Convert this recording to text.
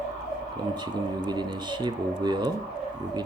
그럼 지금 요 길이는 15고요. 요